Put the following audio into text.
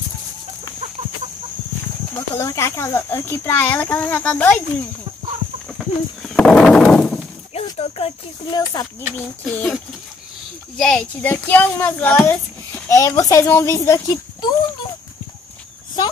Vou colocar aquela aqui pra ela, que ela já tá doidinha, gente. Eu tô aqui com meu sapo de brinquedo. Gente, daqui a algumas horas vocês vão ver isso daqui tudo. Só.